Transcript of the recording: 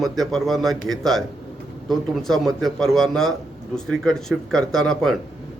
मद्यपरवाना घेताय तो तुमचा मद्यपरवाना दुसरीकडे शिफ्ट करताना पण.